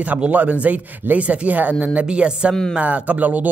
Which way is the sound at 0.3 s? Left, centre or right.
Right.